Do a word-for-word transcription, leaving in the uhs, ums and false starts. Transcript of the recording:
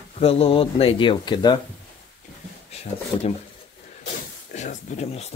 Голодные девки, да? Сейчас будем... Сейчас будем.